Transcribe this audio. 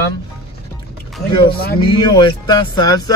Dios mío, esta salsa.